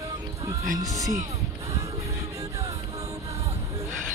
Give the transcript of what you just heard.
You can see.